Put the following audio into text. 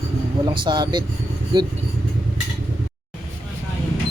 Walang sabit. Good.